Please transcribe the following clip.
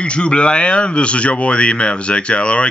YouTube land, this is your boy, the Memphis XL. Alright,